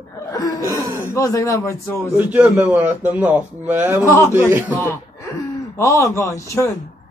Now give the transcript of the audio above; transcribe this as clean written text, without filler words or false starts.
Bazzeg, nem vagy szó. Hogy csöndben maradtam, na, mert elmondod. Hallgass már! Hallgass, csönd!